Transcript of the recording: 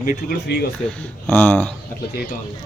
మెట్లు కూడా ఫ్రీగా వస్తాయి అప్పుడు. అట్లా చేయటం వల్ల.